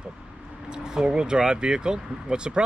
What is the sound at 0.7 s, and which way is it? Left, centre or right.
Speech, centre.